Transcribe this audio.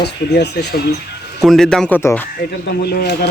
ফুদি আছে সবই। কুন্ডির দাম কত? এটার দাম হলো 11।